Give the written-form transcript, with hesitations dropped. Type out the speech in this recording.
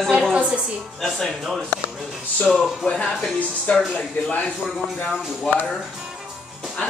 Puercos así. That's not even noticeable, really. So what happened is it started like the lines were going down, the water. I